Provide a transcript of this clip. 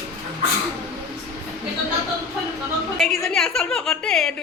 এইকেইজনী আচল ভকত দেই।